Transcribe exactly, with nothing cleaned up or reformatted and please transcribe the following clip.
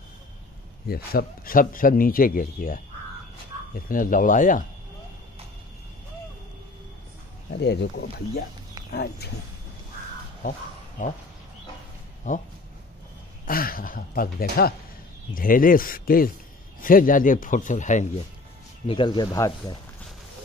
ये सब सब सब नीचे गिर गया। इसने दौड़ाया। अरे रुको भैया, अच्छा हो हो हो, पर देखा ढेले के से ज़्यादा फुर्सत है ये, निकल के भाग गए।